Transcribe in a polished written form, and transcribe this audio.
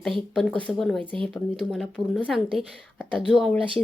आता हे पण कसं बनवायचं हे पण मी तुम्हाला पूर्ण सांगते. आता जो आवळा.